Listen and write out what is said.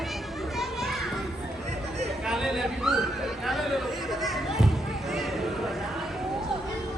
การเล่นเลยพี่บูการเล่นเลยลูก